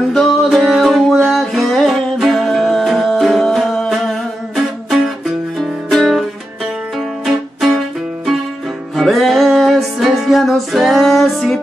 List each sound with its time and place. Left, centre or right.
0.1 s music: centre
8.9 s music: centre